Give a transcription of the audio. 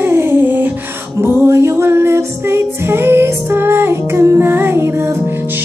Boy, your lips, they taste like a night of.